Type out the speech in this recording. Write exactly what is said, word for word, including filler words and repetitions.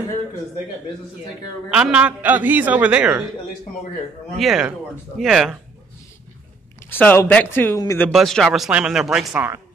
Here because they got business to take care of over here. I'm not. Uh, he's over there. At least, at least come over here. And run Yeah. the door and stuff. Yeah. So back to the bus driver slamming their brakes on.